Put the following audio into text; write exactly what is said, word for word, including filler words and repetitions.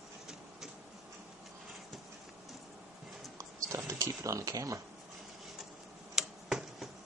It's tough to keep it on the camera.